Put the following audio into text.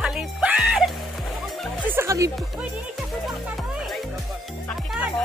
Kalipad! Sa kalipad. Uy, dili siya sugatan, oy.